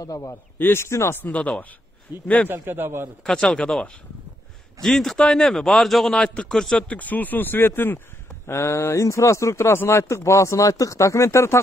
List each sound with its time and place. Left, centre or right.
0.0 s a man's voice: left
0.6 s speech: left
1.2 s speech: left
2.1 s a man's voice: right
3.3 s speech: centre
4.8 s speech: centre
6.1 s speech: centre
6.9 s speech: left
8.5 s speech: left